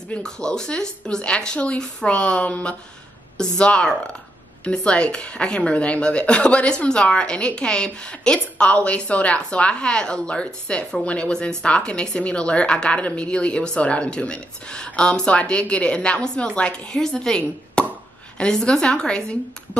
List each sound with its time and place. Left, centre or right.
0.1 s speech: centre
17.8 s plop: centre
18.4 s speech: centre